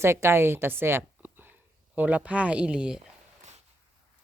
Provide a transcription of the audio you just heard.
ใส่ไก่ตาแซ่บ โหระพาอีหลี